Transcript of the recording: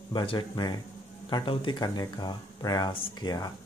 Budget में कटौती करने का प्रयास किया।